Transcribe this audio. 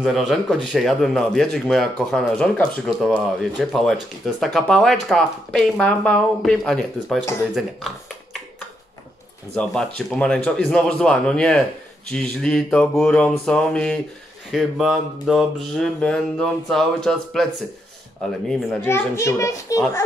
Rożenko dzisiaj jadłem na obiedzik, moja kochana żonka przygotowała, wiecie, pałeczki. To jest taka pałeczka! Bim, bam, bam, bim. A nie, to jest pałeczka do jedzenia. Zobaczcie, pomarańczowa i znowu zła, no nie. Ci źli to górą są i chyba dobrzy będą cały czas plecy. Ale miejmy nadzieję, że mi się uda.